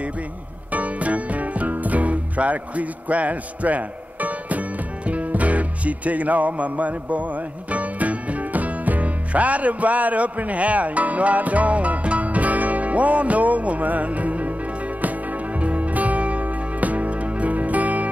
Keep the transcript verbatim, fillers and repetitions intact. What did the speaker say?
Baby, try to crease, grind, strap. She taking all my money, boy. Try to divide up in half, you know I don't want no woman.